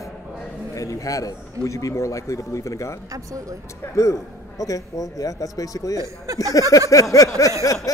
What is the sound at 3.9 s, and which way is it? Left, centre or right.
A man's voice, left.